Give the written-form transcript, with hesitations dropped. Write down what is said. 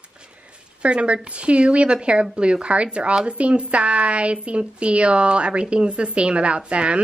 For number 2, we have a pair of blue cards. They're all the same size, same feel, everything's the same about them.